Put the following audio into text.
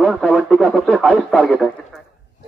170 का सबसे highest target है।